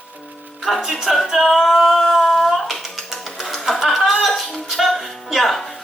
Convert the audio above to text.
같이 찾자. 진짜. 야.